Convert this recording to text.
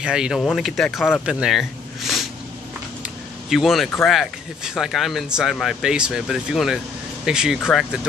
You don't want to get that caught up in there. You want to crack, if like I'm inside my basement, but if you want to make sure you crack the door.